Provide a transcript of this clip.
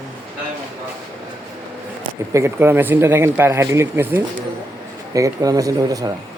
এই প্যাকেট করা মেশিনটা দেখেন, পায়ের hydraulic machine, packet করা মেশিনটা ওইটা ছাড়া।